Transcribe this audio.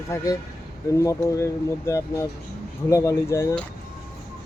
থাকে, মোটরের মধ্যে আপনার ধুলাবালি যায় না।